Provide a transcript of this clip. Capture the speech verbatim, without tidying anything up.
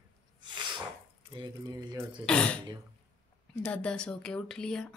एक नींद लियो तो लियो। दादा सो के उठ लिया।